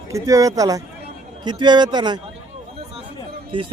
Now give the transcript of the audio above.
किती वेळ वेताला आहे? किती वेळ वेताना आहे?